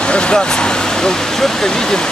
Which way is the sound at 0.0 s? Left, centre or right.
Centre.